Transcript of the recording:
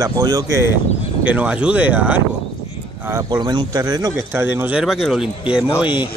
Apoyo que nos ayude a algo, a por lo menos un terreno que está lleno de hierba, que lo limpiemos y.